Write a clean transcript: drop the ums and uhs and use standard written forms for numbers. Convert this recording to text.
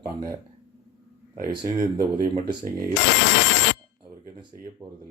இருப்பாங்க. தயவு செஞ்சு இந்த உதவி மட்டும் செய்யுங்க. அவருக்கு என்ன செய்ய போகிறதில்ல.